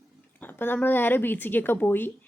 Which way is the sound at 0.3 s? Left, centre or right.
Left.